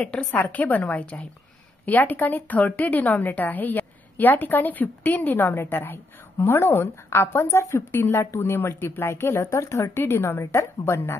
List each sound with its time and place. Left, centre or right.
0.0 s a woman's voice: left
7.4 s speech: left
7.7 s speech: left